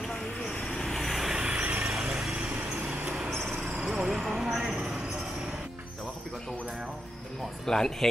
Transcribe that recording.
แต่ว่าเขาปิดประตูแล้ว ร้านเฮ